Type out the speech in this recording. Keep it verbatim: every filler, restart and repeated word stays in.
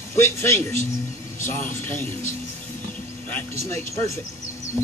Quick fingers, soft hands. Practice makes perfect.